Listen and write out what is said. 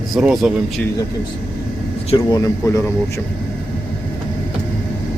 З розовим чи якимсь з червоним кольором, в общем.